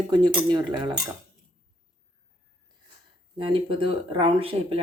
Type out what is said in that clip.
കുഞ്ഞു കുഞ്ഞു ഉരുളകളാക്കാം. ഞാനിപ്പോൾ ഇത് റൗണ്ട് ഷേപ്പിലാണ്.